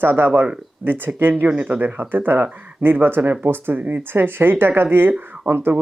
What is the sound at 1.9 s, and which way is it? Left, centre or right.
Speech, right.